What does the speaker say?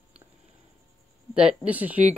That this is you